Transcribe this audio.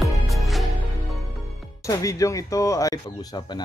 Sa videong ito ay pag-usapan.